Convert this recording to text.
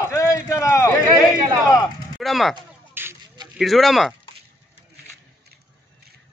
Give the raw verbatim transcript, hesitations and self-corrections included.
జై ఈటల. చూడమ్మా, ఇటు చూడమ్మా.